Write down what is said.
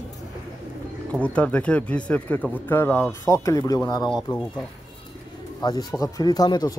कबूतर देखे, भी सेफ के कबूतर, और शौक के लिए वीडियो बना रहा हूँ आप लोगों का। आज इस वक्त फ्री था मैं तो।